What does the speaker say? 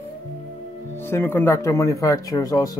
Semiconductor manufacturers also